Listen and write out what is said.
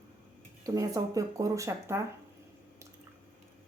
तुम्ही याचा उपयोग करू शकता.